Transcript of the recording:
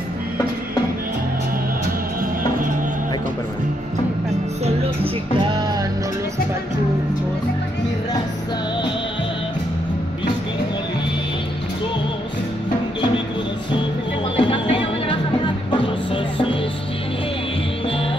Ay, con permanente. Son los chicanos, los pachucos, mi raza. Mis carnalitos de mi corazón, rosas y espinas.